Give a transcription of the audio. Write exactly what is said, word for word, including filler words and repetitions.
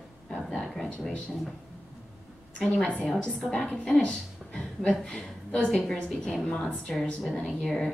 of that graduation. And you might say, oh, just go back and finish. But those papers became monsters within a year.